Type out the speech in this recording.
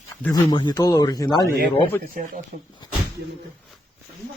Диви, магнітола оригінальна і робить.